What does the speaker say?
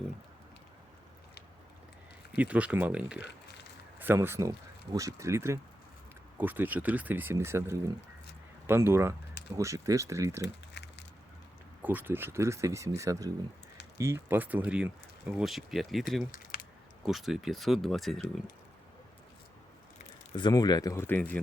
І трошки маленьких. Summer Snow, горщик 3 літри, коштує 480 гривень. Пандора, горщик теж 3 літри, коштує 480 гривень. І Pastel Green, горщик 5 літрів, коштує 520 гривень. Замовляйте гортензії.